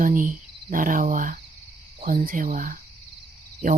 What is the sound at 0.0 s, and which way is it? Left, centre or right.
Cricket, right.